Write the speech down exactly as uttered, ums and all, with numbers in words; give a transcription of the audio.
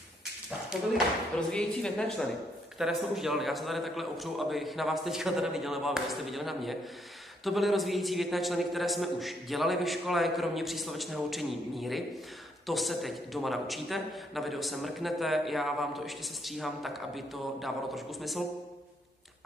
Tak to byly rozvíjející větné členy, které jsme už dělali. Já se tady takhle opřu, abych na vás teďka teda viděl, nebo abyste viděli na mě. To byly rozvíjející větné členy, které jsme už dělali ve škole, kromě příslovečného určení míry. To se teď doma naučíte, na video se mrknete, já vám to ještě sestříhám tak, aby to dávalo trošku smysl.